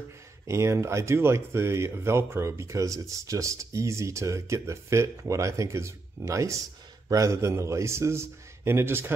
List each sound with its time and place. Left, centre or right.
0.5 s speech: right